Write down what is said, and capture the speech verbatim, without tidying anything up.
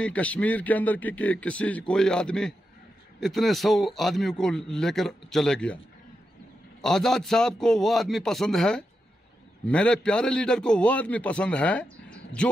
कश्मीर के अंदर कि, कि किसी कोई आदमी इतने सौ आदमियों को लेकर चले गया। आज़ाद साहब को वो आदमी पसंद है, मेरे प्यारे लीडर को वो आदमी पसंद है। जो।